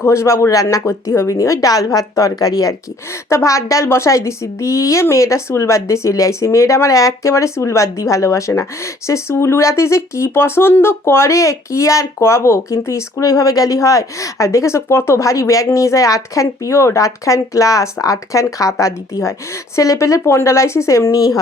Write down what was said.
ঘোষবাবুর রান্না করতে হবে নি, ওই ডাল ভাত তরকারি আর কি। তা ভাত ডাল বসাই দিছি, দিয়ে মেয়েটা চুল বাদ দিয়ে চলে আইছি। মেয়েটা আমার একেবারে চুল বাদ দিয়ে ভালোবাসে না, সে চুল উড়াতে যে কী পছন্দ করে কি আর কব, কিন্তু স্কুলে ওইভাবে গেলি হয়। আর দেখেছো কত ভারী ব্যাগ নিয়ে যায়, 8খান পিরিয়ড, 8খান ক্লাস, 8খান খাতা দিতে হয়। ছেলে পেলে পন্ডালাইসিস এমনিই হয়।